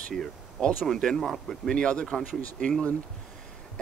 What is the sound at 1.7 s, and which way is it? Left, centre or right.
Speech, left.